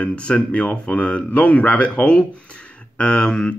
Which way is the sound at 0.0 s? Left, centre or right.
Left.